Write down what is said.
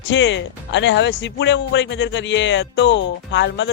છે. અને હવે સીપુ ડેમ ઉપર એક નજર કરીએ તો હાલમાં.